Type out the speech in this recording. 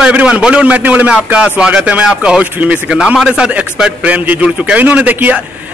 Everyone, Bollywood matinee वाले में आपका स्वागत है। मैं आपका होस्ट फिल्मी सिकंदर। हमारे साथ एक्सपर्ट प्रेम जी जुड़ चुके हैं। इन्होंने देखिए